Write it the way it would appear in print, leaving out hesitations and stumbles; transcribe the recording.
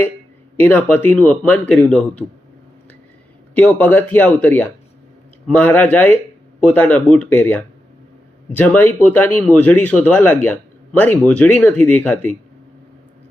એના પતિનું અપમાન કર્યું ન હતું. તેઓ પગથિયા ઉતર્યા. મહારાજાએ પોતાના બૂટ પહેર્યા. જમાઈ પોતાની મોજડી શોધવા લાગ્યા. મારી મોજડી નથી દેખાતી.